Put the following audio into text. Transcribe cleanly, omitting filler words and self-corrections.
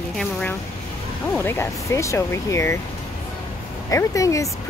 Camera around. Oh, they got fish over here. Everything is